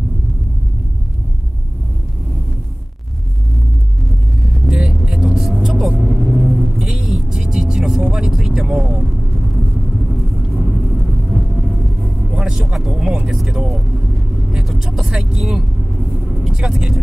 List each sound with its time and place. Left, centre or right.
4.6 s vehicle: centre
5.5 s vehicle: centre
7.2 s vehicle: centre
10.5 s vehicle: right
12.5 s vehicle: centre
16.0 s vehicle: right
16.4 s vehicle: centre